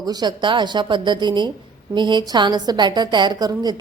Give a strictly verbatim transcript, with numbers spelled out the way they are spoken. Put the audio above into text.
बघू शकता, अशा पद्धतीने मी हे छान असं बॅटर तयार करून घेतलं.